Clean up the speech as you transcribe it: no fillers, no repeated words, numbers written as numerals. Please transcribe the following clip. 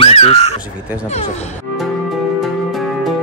Τους φοιτητές να προσέχονται.